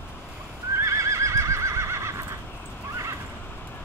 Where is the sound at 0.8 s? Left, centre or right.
Right.